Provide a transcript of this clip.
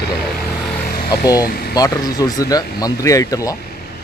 അപ്പോൾ വാട്ടർ റിസോഴ്സിന്റെ മന്ത്രിയായിട്ടുള്ള